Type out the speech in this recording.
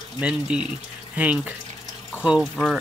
Mindy, Hank, Clover,